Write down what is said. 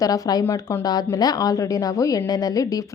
ಥರ fry ಮಾಡ್ಕೊಂಡಾದಮೇಲೆ already ನಾವು ಎಣ್ಣೆಯಲ್ಲಿ ಡೀಪ್